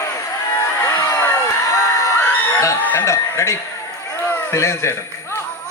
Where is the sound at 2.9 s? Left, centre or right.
Left.